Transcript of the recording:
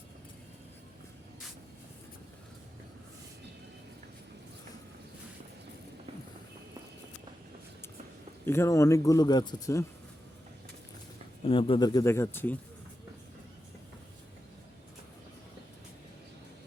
এখানে অনেকগুলো গাছ আছে, আমি আপনাদেরকে দেখাচ্ছি।